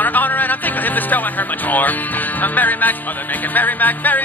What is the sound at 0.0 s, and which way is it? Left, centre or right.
Music, left.